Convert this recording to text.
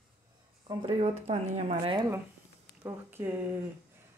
Comprei outro paninho amarelo, porque